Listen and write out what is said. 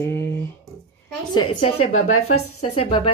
Say bye bye first. Say bye bye.